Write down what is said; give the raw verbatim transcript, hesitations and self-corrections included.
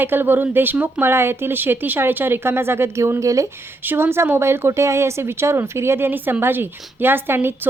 सायकलवरून देशमुख मळा येथील शेती शाळेच्या रिकाम्या जागेत घेऊन गेले. शुभमचा मोबाईल कोठे आहे असे विचारून फिर्यादी आणि संभाजी यास त्यांनी.